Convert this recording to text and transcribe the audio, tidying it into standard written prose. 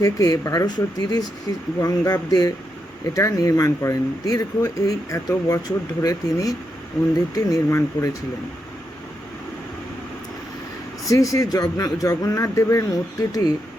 থেকে 1230 বঙ্গাব্দে এটা নির্মাণ করেন। দীর্ঘ এই এত বছর ধরে তিনি মন্দিরটি নির্মাণ করেছিলেন। শ্রী শ্রী জগন্নাথ দেবের মূর্তিটি।